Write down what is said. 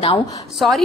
Now, sorry.